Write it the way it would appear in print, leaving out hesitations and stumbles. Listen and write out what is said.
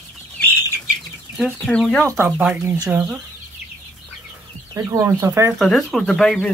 Just came, y'all stop biting each other. They're growing so fast. So this was the baby.